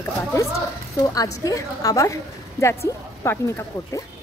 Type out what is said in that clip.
Makeup artist. তো আজকে আবার যাচ্ছি পার্টি মেকআপ করতে।